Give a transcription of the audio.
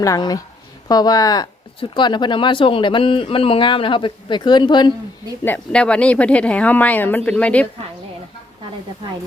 หลังนี่เพราะว่าชุดก่อนนะเพิ่นเอามาส่งเดี๋ยวมันบ่งามนะเฮาไปคืนเพิ่น แล้ววันนี้เพิ่นเฮ็ดให้เฮาใหม่มันเป็นไม้ดิบ ขางแน่นะถ้าได้แต่ภาย